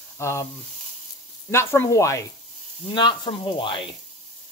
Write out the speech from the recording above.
Not from Hawaii. Not from Hawaii.